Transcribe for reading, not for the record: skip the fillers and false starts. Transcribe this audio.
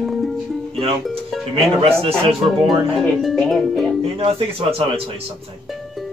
You know, me and the rest of the Sims were born. Understand them. You know, I think it's about time I tell you something.